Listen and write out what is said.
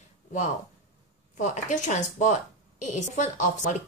While for active transport, it is movement of molecules.